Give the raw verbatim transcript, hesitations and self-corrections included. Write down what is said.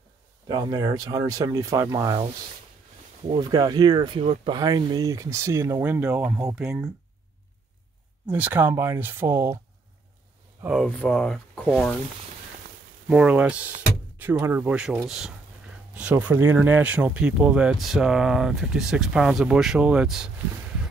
Down there, it's a hundred seventy-five miles. What we've got here, if you look behind me, you can see in the window, I'm hoping, this combine is full of uh, corn, more or less two hundred bushels. So for the international people, that's uh, fifty-six pounds a bushel. That's